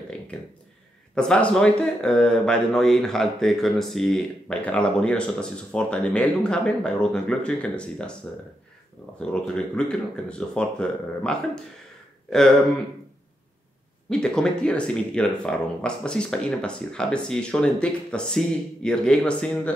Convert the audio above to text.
Denken. Das war's, Leute. Bei den neuen Inhalten können Sie meinen Kanal abonnieren, sodass Sie sofort eine Meldung haben. Bei roten Glöckchen können Sie das auf den roten Glöckchen können Sie sofort machen. Bitte kommentieren Sie mit Ihrer Erfahrung. Was ist bei Ihnen passiert? Haben Sie schon entdeckt, dass Sie Ihr Gegner sind?